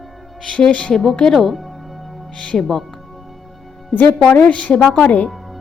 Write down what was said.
সে সেবকেরও সেবক। যে পরের সেবা করে।